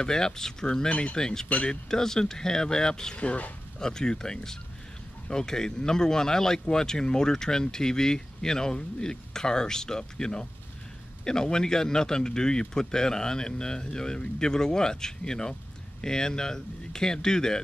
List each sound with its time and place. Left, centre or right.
0.0 s speech: centre
0.8 s speech: left
1.1 s speech: centre
3.2 s speech: left
3.8 s speech: centre